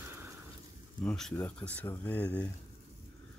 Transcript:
Nu știu dacă se vede.